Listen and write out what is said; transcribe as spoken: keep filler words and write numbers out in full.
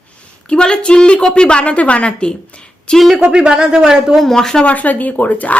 কি বলে, চিল্লি কপি বানাতে বানাতে, চিল্লি কপি বানাতে বানাতে ও মশলা মশলা দিয়ে করেছে।